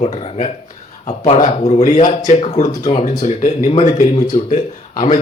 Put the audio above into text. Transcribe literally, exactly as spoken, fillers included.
போட்டுறாங்க. அப்பாடா, ஒரு வழியாக செக் கொடுத்துட்டோம் அப்படின்னு சொல்லிட்டு நிம்மதி பெருமிச்சு விட்டு அமைச்சர்.